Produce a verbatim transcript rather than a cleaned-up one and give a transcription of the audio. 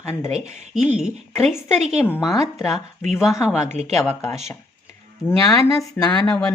ಅಂದರೆ ಇಲ್ಲಿ ಕ್ರೈಸ್ತರಿಗೆ ಮಾತ್ರ ವಿವಾಹವಾಗಲಿಕ್ಕೆ ಅವಕಾಶ. ಜ್ಞಾನ ಸ್ನಾನವನ್ನು.